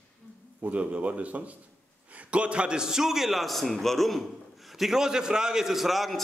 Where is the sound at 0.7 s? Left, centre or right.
Right.